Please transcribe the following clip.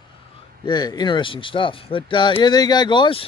Yeah, interesting stuff. But yeah, there you go, guys.